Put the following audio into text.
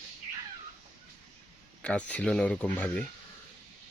কাজ ছিল না ওরকমভাবে।